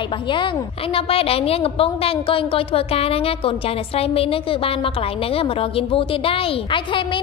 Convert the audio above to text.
របស់យើងហើយនៅពេលដែលនាងកំពុងតែអង្គុយធ្វើការហ្នឹងកូនចៅអ្នកស្រីមីនហ្នឹងគឺបានមកកន្លែងហ្នឹងមករកយិនវូទៀតដែរហើយថេមីន។